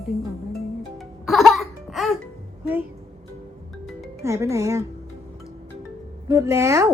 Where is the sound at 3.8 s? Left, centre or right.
Centre.